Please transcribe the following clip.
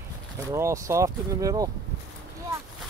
And they're all soft in the middle? Yeah.